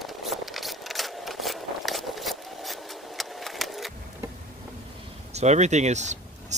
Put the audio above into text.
So everything is